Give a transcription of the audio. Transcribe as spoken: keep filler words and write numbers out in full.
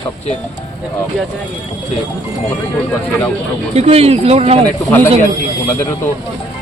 সবচেয়ে আহ, সবচেয়ে মহত্বপূর্ণ বা সেরা উৎসব। এখানে একটু ভালো লাগে আর কি, ওনাদেরও তো।